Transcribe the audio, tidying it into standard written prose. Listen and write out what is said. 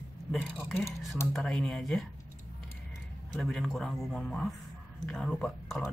Deh, oke, sementara ini aja. Lebih dan kurang gue mohon maaf. Jangan lupa kalau